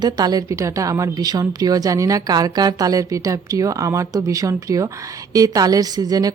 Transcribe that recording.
তালের পিঠাটা আমার ভীষণ প্রিয়। জানি না কার কার তালের পিঠা প্রিয়, আমার তো ভীষণ প্রিয়। এই তালের সিজনে।